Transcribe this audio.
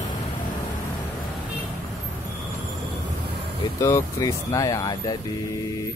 Itu Krishna yang ada di